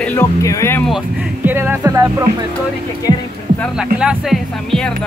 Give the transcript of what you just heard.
Lo que vemos, quiere dársela al profesor y que quiere infiltrar la clase, esa mierda.